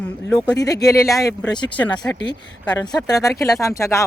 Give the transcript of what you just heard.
लोक तिथे गेलेले आहे प्रशिक्षणासाठी, कारण 17 तारखेलाच आमच्या गावात.